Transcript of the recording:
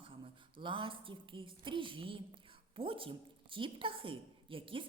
Ластівки, стрижі. Потім ті птахи, які